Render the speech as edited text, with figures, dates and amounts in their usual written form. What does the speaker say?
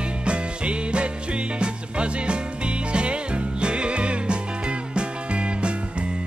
Shaded trees, buzzing bees, and you.